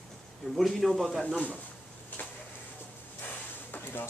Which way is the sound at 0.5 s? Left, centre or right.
Centre.